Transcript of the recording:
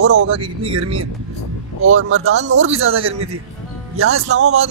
हो रहा होगा कि कितनी गर्मी है, और मर्दान में और भी ज़्यादा गर्मी थी। यहाँ इस्लामाबाद।